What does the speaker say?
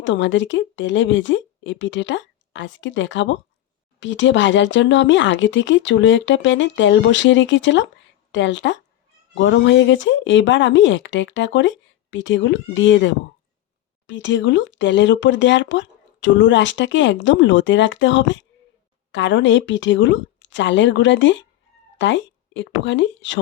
তোমাদেরকে তেলে ভেজে এই পিঠেটা আজকে দেখাবো। পিঠে ভাজার জন্য আমি আগে থেকে চুলোয় একটা প্যানে তেল বসিয়ে রেখেছিলাম। তেলটা গরম হয়ে গেছে, এবার আমি একটা একটা করে পিঠেগুলো দিয়ে দেব। পিঠেগুলো তেলের উপর দেওয়ার পর চুলোর আঁচটাকে একদম লোতে রাখতে হবে, কারণ এই পিঠেগুলো চালের গুঁড়া দিয়ে, তাই একটুখানি।